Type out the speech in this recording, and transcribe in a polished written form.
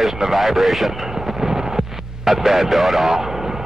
And the vibration. Not bad though at all.